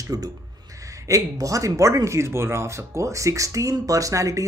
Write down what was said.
To do. एक बहुत important चीज बोल रहा हूं आप सबको, 16 पर्सनालिटीज।